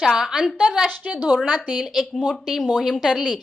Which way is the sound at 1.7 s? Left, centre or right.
Centre.